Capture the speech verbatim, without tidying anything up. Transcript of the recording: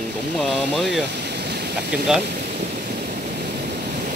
Cũng mới đặt chân đến.